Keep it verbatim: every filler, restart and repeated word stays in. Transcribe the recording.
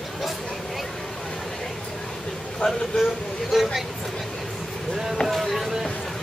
Cut the girl. You're gonna find it somewhere else.